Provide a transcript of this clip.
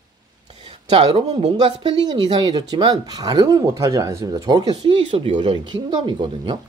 자, 여러분 뭔가 스펠링은 이상해졌지만 발음을 못하지 않습니다. 저렇게 쓰여 있어도 여전히 kingdom이거든요.